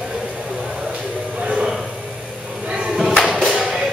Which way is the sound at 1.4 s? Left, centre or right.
Right.